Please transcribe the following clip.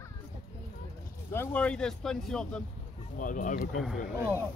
Don't worry, there's plenty of them. Might have got overconfident. Oh.